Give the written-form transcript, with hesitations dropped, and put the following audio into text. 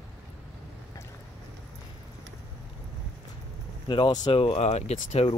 And it also gets towed